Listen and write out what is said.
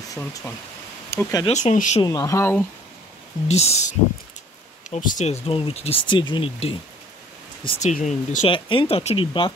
Front one. Okay, I just want to show now how this upstairs don't reach the stage when it dey. The stage when it dey. So I enter through the back.